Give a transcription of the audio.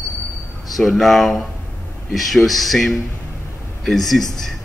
So now it shows SIM exists.